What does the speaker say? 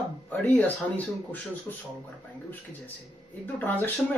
बड़ी आसानी से उन क्वेश्चंस को सॉल्व कर पाएंगे। उसके जैसे एक दो ट्रांजैक्शन में।